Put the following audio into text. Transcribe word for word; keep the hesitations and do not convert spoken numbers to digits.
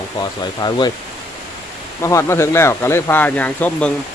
พอสวยพารวย มาฮอดมาถึงแล้วก็เลยพายางชมเบิง